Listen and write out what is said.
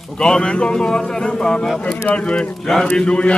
Kome ngongo atare mba ma ke fia jwe. Jabi ndunya.